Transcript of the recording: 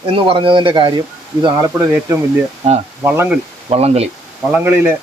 എന്ന് പറഞ്ഞതിന്റെ കാര്യം, ഇത് ആലപ്പുഴയിലെ ഏറ്റവും വലിയ വള്ളംകളി. വള്ളംകളിയിലെ.